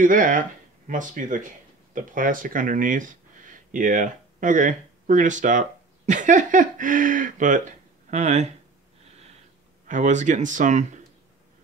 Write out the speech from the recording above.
Do that. Must be the plastic underneath. Yeah. Okay, we're gonna stop. But hi. I was getting some